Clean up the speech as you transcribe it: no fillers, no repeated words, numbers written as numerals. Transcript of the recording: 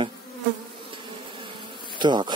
Так.